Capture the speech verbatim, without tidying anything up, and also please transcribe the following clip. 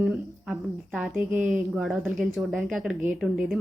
అప్పుడు తాతయ్యకి గోడ అవతలకి వెళ్ళి చూడడానికి అక్కడ గేట్ ఉండేది.